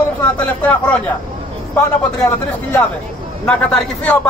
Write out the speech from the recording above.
Δούλεψαν τα τελευταία χρόνια. Πάνω από 33.000. Να καταργηθεί ο